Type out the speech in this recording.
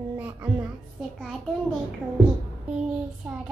मैं अम्मा से कार्टून देखूंगी।